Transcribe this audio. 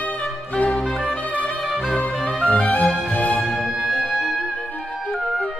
(no speech)